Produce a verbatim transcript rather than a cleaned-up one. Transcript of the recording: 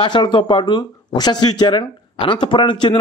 భాషలతో పాటు ఉషశ్రీ చరణ్, అనంతపురానికి చెందిన.